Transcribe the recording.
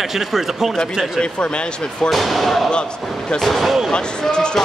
It's for his opponent's protection. WWA4 management forced him to wear gloves because his punches were too strong.